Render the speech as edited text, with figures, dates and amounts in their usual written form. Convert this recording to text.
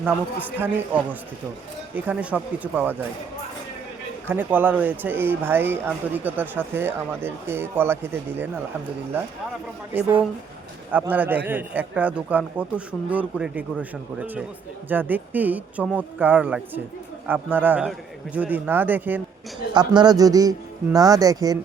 নামক স্থানে অবস্থিত। এখানে সব কিছু পাওয়া যায়। এখানে কলা রয়েছে। এই ভাই আন্তরিকতার সাথে আমাদেরকে কলা খেতে দিলেন, আলহামদুলিল্লাহ। এবং আপনারা দেখেন একটা দোকান কত সুন্দর করে ডেকোরেশন করেছে, যা দেখতেই চমৎকার লাগছে। আপনারা যদি না দেখেন।